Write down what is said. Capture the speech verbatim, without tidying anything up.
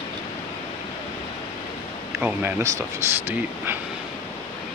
Oh man, this stuff is steep.